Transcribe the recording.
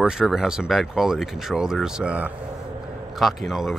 Forest River has some bad quality control. There's caulking all over.